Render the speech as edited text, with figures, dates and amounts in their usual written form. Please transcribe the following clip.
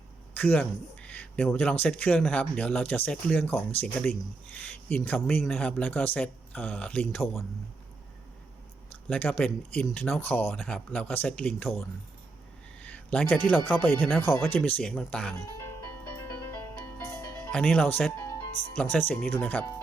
เครื่อง เดี๋ยวผมจะลองเซตเครื่องนะครับ เดี๋ยวเราจะเซตเรื่องของเสียงกระดิ่ง incoming นะครับ แล้วก็เซต ringtone แล้วก็เป็น internal call นะครับ เราก็เซต ringtone หลังจากที่เราเข้าไป internal call ก็จะมีเสียงต่างๆ อันนี้เราเซตลองเซตเสียงนี้ดูนะครับ